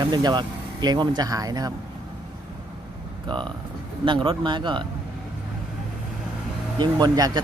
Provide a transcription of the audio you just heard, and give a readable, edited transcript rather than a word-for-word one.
เนื่องจากว่าเกรงว่ามันจะหายนะครับ ก็ นั่งรถมาก็ ยังบ่นอยากจะ